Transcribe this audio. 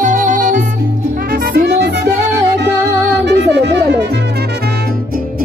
Si nos dejan, díselo, míralo.